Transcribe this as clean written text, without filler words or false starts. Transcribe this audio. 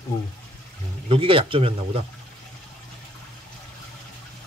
오. 여기가 약점이었나 보다.